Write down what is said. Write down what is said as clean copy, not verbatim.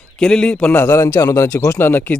केलेली 50,000च्या अनुदानाची घोषणा नक्कीच.